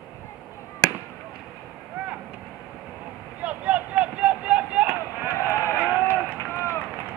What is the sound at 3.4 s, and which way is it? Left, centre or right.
Chop, centre.